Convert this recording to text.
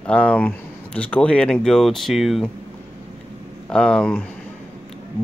Just go ahead and go to